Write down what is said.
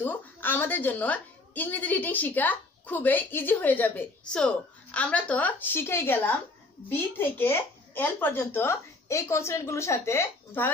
আমাদের জন্য ইংরেজি রিডিং শেখা খুবই ইজি হয়ে যাবে। সো আমরা তো শিখেই গেলাম বি থেকে এল পর্যন্ত এই কনসোনেন্টগুলোর সাথে।